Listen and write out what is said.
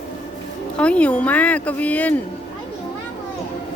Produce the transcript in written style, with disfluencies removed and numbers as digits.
เขาหิวมากกวิน เขาหิวมากเลยอะ